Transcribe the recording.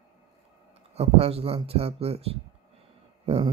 Alprazolam tablets.